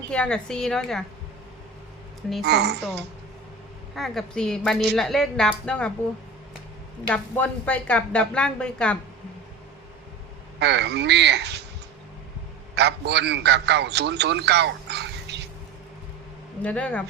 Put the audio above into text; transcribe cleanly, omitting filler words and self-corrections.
เทียกับ 4 เนาะจ้ะ อันนี้สองตัว 5 กับ 4 บัดนี้ละเลขดับเนาะค่ะปู่ ดับบนไปกลับ ดับล่างไปกลับ เออ มันมี ดับบนกับ 9009 เดี๋ยวเด้อค่ะ